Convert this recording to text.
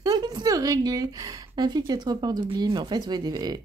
De régler. La fille qui a trop peur d'oublier. Mais en fait, ouais,